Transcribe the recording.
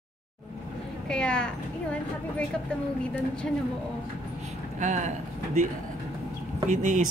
Kaya, yun, Happy Breakup the movie, doon siya nabuo. Di, iniisip.